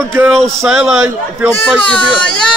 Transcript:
Girls, say hello. Be on Facebook.